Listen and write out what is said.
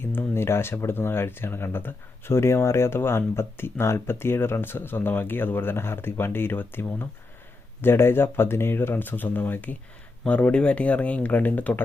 ഇന്നും നിരാശപ്പെടുത്തുന്ന കാഴ്ചയാണ് കണ്ടത്. സൂര്യകുമാർ യാദവ് 47 റൺസ് സ്വന്തമാക്കി. അതുപോലെ തന്നെ ഹാർദിക് പാണ്ഡ്യ 23ഉം ജഡേജ 17 റൺസും സ്വന്തമാക്കി. മറുപടി ബാറ്റിംഗ് ഇറങ്ങിയ ഇംഗ്ലണ്ടിന്റെ തുടക്കം.